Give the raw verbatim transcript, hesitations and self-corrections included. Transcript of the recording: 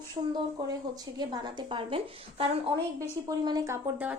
সুন্দর করে হচ্ছে গিয়ে বানাতে পারবেন, কারণ অনেক বেশি পরিমাণে কাপড় দেওয়া।